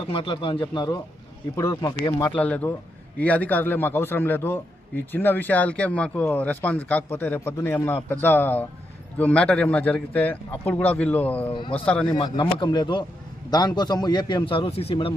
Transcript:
మాట్లాడతామని చెప్తున్నారు. ఇప్పటివరకు మాకు ఏం మాట్లాడలేదు. ఈ అధికారులే మాకు అవసరం లేదు. ఈ చిన్న విషయాలకే మాకు రెస్పాన్స్ కాకపోతే రేపు పొద్దున్న ఏమన్నా పెద్ద మ్యాటర్ ఏమన్నా జరిగితే అప్పుడు కూడా వీళ్ళు వస్తారని మాకు నమ్మకం లేదు. దానికోసము APM sir, CC madam.